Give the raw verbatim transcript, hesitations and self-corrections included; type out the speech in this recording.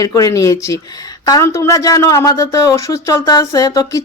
করে নিয়েছি, কারণ তোমরা জানো আমাদের তো ওষুধ চলতে আছে, তো।